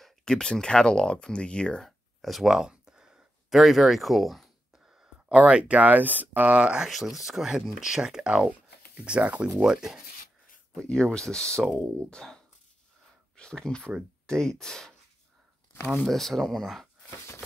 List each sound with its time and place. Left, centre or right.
0.2 s speech: centre
1.9 s a sound: centre
5.0 s speech: right
6.6 s speech: centre
6.9 s speech: centre; by 9.5 s right
9.6 s speech: centre
10.9 s speech: centre
13.4 s speech: centre
16.1 s speech: centre